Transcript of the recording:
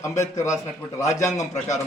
అంబేద్కర్ రాసినటువంటి రాజ్యాంగం ప్రకారం.